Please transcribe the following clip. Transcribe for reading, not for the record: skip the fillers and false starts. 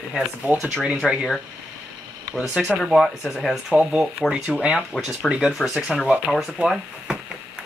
It has the voltage ratings right here. For the 600 watt, it says it has 12 volt, 42 amp, which is pretty good for a 600 watt power supply.